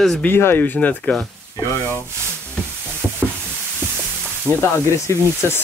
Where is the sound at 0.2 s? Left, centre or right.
Left.